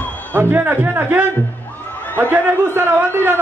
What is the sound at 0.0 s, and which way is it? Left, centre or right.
Music, left.